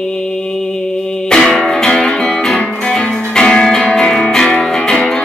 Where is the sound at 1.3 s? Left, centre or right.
Centre.